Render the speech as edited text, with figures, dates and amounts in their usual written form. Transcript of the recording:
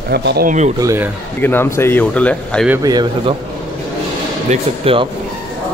हाँ, papa mummy hotel है के नाम से ये होटल है, हाईवे पे ही है वैसे तो, देख सकते हो आप।